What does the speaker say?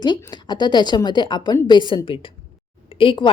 आता त्याच्यामध्ये आपण बेसन पीठ एक.